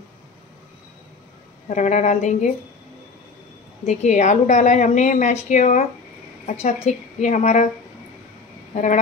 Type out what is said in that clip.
रगड़ा डाल देंगे। देखिए आलू डाला है हमने मैश किया हुआ, अच्छा थिक ये हमारा रगड़ा।